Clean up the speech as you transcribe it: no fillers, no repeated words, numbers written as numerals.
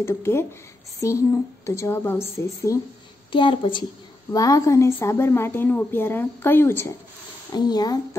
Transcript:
તો કે સિંહનું. તો જવાબ આવશે સિંહ. ત્યાર પછી વાઘ અને સાબર માટેનું અભયારણ્ય કયું છે? અહીંયા.